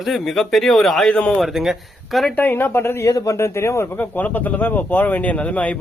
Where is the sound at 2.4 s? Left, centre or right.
Left.